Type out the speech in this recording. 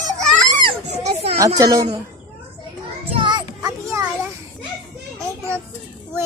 अब चलो। अभी आ रहा है। एक।